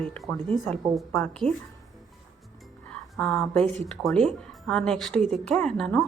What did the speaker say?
ಇಟ್ಕೊಂಡಿದ್ದೀನಿ. ಸ್ವಲ್ಪ ಉಪ್ಪು ಹಾಕಿ ಬೇಯಿಸಿಟ್ಕೊಳ್ಳಿ. ನೆಕ್ಸ್ಟ್ ಇದಕ್ಕೆ ನಾನು.